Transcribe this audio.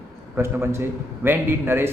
પ્રશ્ન બનશે, When did Naresh